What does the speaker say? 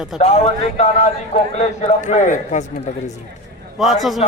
आता. डावती तानाजी कोकले शिरंबे. 5 मिनिटात रिझल्ट. पाचच.